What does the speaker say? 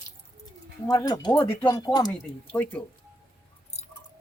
তোমার আসলে বোধ একটু আমি কমই দিই কই তো।